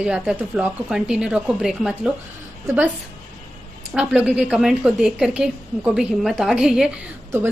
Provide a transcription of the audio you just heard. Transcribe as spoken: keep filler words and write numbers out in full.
जाता है, तो व्लॉग को कंटिन्यू रखो, ब्रेक मत लो। तो बस आप लोगों के कमेंट को देख करके हमको भी हिम्मत आ गई है। तो बस।